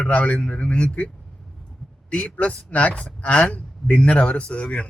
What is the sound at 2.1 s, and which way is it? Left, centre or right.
A man's voice, left.